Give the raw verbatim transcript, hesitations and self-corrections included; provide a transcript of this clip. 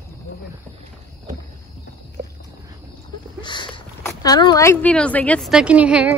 I don't like beetles. They get stuck in your hair.